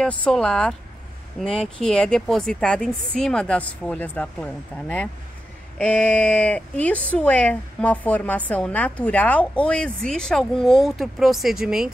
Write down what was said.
Solar, né, que é depositada em cima das folhas da planta, né? Isso é uma formação natural ou existe algum outro procedimento?